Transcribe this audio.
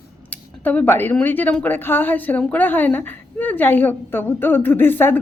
তবে বাড়ির মুড়ি যেরকম করে খাওয়া হয় সেরকম করে হয় না, যাই হোক, তবু তো দুধের স্বাদ।